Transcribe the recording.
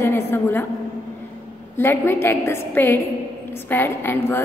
ने ऐसा बोला, "Let me take the spade and.